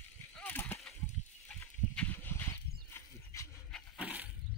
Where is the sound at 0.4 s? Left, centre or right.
Left.